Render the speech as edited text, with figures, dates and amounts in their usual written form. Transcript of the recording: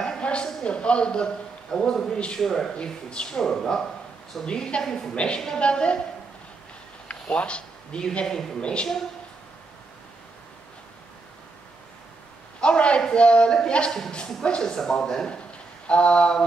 I have heard something about it, but I wasn't really sure if it's true or not. So do you have information about that? What? Do you have information? All right, let me ask you some questions about that.